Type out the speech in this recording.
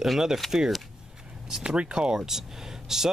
Another fear. It's 3 cards. So.